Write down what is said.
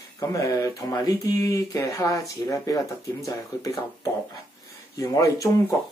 咁同埋呢啲嘅克拉瓷咧，比較特點就係佢比較薄啊。而我哋中國。